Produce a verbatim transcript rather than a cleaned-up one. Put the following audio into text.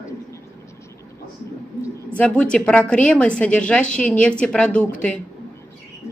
Забудьте про кремы, содержащие нефтепродукты.